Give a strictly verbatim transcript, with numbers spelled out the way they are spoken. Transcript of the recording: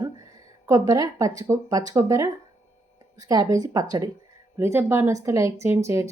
కొబ్బరి పచ్చి పచ్చి కొబ్బరి క్యాబేజీ పచ్చడి. ప్లీజ్ అబ్బా, నచ్చితే లైక్ చేయండి, షేర్.